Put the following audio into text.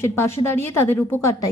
পাশে দাঁড়িয়ে তাদের উপকারটাই।